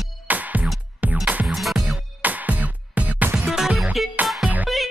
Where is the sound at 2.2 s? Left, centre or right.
Right.